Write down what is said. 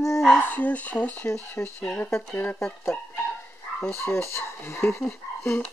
よしよしよしよしよし、偉かった偉かった。よしよし。